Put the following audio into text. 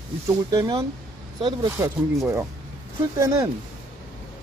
이쪽을 떼면 사이드 브레이크가 잠긴 거예요. 풀 때는